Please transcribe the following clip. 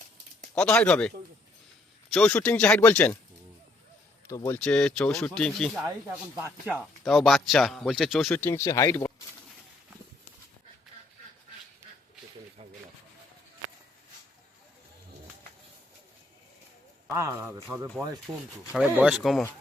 কত হাইট হবে? 64 ইঞ্চি হাইট বলছেন তো, বলছে 64 ইঞ্চি। এখন বাচ্চা। তাও বাচ্চা, বলছে 64 ইঞ্চি হাইট। আর হবে সবে বয়স কম তো। সবে বয়স কম।